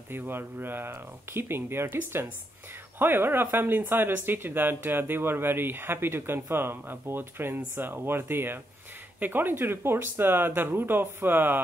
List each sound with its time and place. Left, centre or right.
0.1 s speech: right